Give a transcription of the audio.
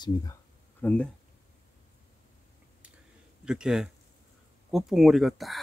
있습니다. 그런데 이렇게 꽃봉오리가 딱.